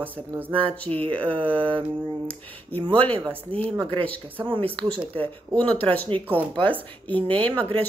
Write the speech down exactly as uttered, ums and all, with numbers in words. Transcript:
Posebno, znači, i molim vas, nema greške, samo mi slušajte unutrašnji kompas i nema greške.